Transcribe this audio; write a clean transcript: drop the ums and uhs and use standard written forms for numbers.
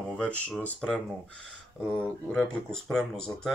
Već spremnu repliku spremnu za.